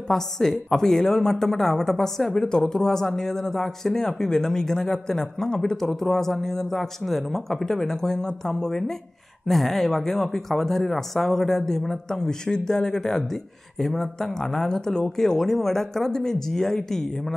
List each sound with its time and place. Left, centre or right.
0.1 s a woman's voice: centre
9.5 s a woman's voice: centre